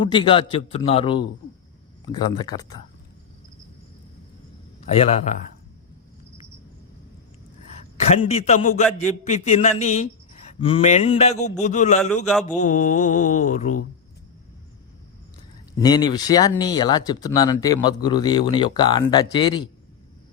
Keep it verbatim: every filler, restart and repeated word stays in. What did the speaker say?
సూటిగా చెప్తున్నారు గ్రంథకర్త. అయ్యలారా, ఖండితముగా చెప్పి తినని మెండగు బుదులలుగా బోరు. నేను ఈ విషయాన్ని ఎలా చెప్తున్నానంటే, మద్గురుదేవుని యొక్క అండ చేరి.